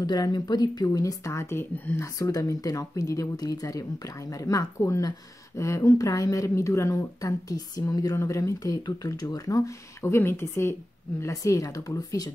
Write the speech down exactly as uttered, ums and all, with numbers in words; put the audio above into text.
Durarmi un po' di più, in estate assolutamente no, quindi devo utilizzare un primer, ma con eh, un primer mi durano tantissimo, mi durano veramente tutto il giorno. Ovviamente se la sera dopo l'ufficio.